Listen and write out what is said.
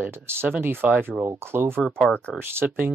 75-year-old Clover Parker sipping.